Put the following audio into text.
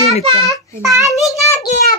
पानी का गया।